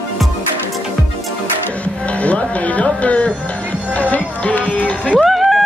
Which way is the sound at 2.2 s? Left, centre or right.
Left.